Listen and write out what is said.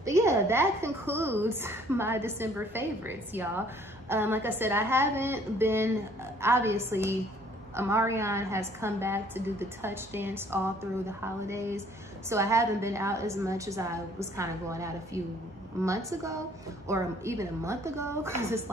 But yeah, that concludes my December favorites, y'all. Like I said, I haven't been, obviously, Amarion has come back to do the touch dance all through the holidays. So I haven't been out as much as I was kind of going out a few months ago or even a month ago, because it's